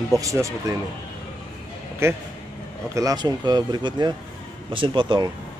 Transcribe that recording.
Boxnya seperti ini. Oke, langsung ke berikutnya, mesin potong.